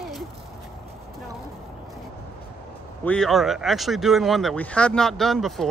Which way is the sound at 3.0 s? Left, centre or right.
Centre.